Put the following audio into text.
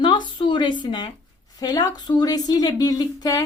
Nas suresine Felak suresiyle birlikte.